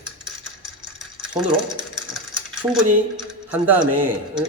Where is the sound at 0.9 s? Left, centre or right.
Centre.